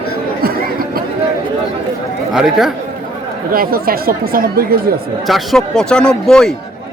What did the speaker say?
আর এটা? এটা আছে 495 কেজি আছে। 495।